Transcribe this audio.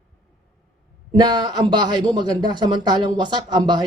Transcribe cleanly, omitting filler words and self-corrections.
Na ang bahay mo maganda, samantalang wasak ang bahay.